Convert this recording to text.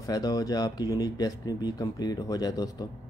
फ़ायदा हो जाए, आपकी यूनिक डेस्टिनी भी कंप्लीट हो जाए दोस्तों।